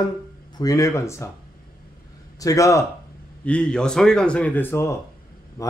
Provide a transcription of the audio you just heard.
부인의 관상. 제가 이 여성의 관상에 대해서